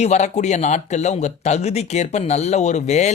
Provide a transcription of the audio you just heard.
வரக்கூடிய நாட்கள்ல உங்க தகுதிக்கேற்ப நல்ல ஒரு வேலை.